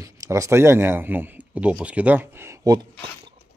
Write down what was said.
Расстояние, ну, допуски, да, от.